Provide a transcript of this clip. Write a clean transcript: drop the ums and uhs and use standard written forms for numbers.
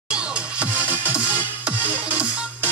(no speech)